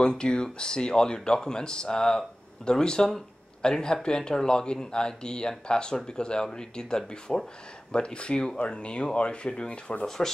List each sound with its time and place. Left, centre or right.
0.0 s speech: centre
10.0 s speech: centre